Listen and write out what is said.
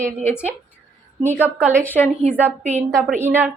দিয়েছি। নিকাব কালেকশন, হিজাব পিন, তারপর ইনার।